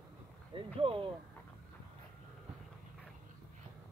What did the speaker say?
Njoo.